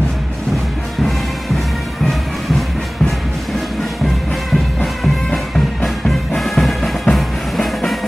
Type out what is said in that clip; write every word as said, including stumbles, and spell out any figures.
(no speech)